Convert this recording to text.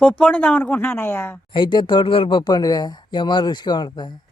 పప్పు వండుదాం అనుకుంటున్నానయ్యా. అయితే తోటకూర పప్పు అండి, ఏమా రుచిగా ఉంటుంది.